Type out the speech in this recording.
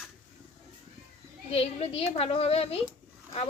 দিয়ে এইগুলো দিয়ে ভালোভাবে আমি আবার।